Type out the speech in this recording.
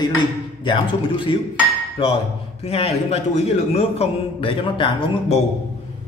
Đi giảm xuống một chút xíu. Rồi thứ hai là chúng ta chú ý cái lượng nước không để cho nó tràn ống nước bù.